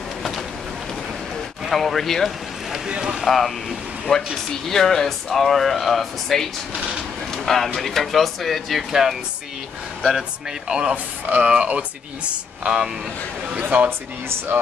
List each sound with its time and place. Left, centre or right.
1.7 s speech: centre
2.9 s speech: right
3.3 s speech: centre
10.7 s speech: centre
11.2 s speech: right
11.5 s speech: right
13.6 s speech: right